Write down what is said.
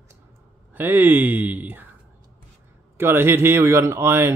Hey, got a hit here. We got an Iron